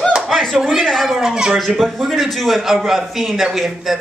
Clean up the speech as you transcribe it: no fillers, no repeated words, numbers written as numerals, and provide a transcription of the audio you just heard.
All right, so we're gonna have our own version, but we're gonna do a theme that we have that.